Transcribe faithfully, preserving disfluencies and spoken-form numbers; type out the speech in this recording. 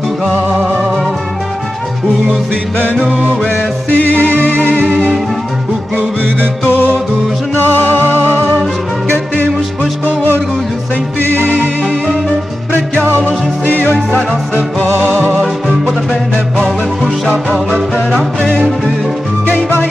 Portugal. O Lusitano é sim o clube de todos nós. Cantemos, pois, com orgulho sem fim, para que ao longe se ouça a nossa voz. Pontapé na bola, puxa a bola para a frente. Quem vai